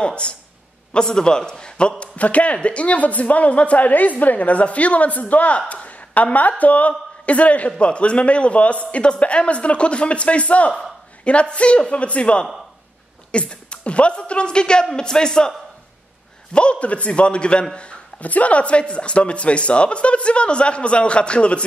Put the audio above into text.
אונז. וואס איז די ווארט? ווייל פארקערט, די ענין פון ציוונו איז נאר צו ארויסברענגען אז אפילו ווען ס'איז דא א מטה איז ער אויכעט בטל, איז ממילא וואס? איז דאס באמת די נקודה פון מצוותיו, אין א ציור פון וציוונו. איז וואס האט ער אונז געגעבן מצוותיו? וואלט די וציוונו געווען, וציוונו א צווייטע זאך, ס'דא מצוותיו און ס'דא וציוונו זאכן וואס זענען לכתחילה.